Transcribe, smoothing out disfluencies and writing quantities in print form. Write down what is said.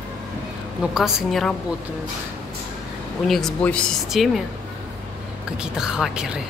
Но кассы не работают. У них сбой в системе. Какие-то хакеры.